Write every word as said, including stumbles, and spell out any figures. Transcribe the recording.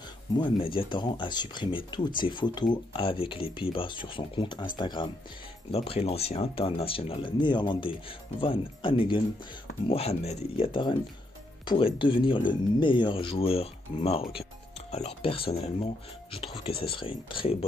Mohamed Ihattaren a supprimé toutes ses photos avec les Pays-Bas sur son compte Instagram. D'après l'ancien international néerlandais Van Hanegem, Mohamed Ihattaren pourrait devenir le meilleur joueur marocain. Alors personnellement, je trouve que ce serait une très bonne